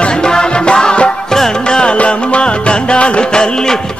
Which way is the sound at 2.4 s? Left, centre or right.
Left.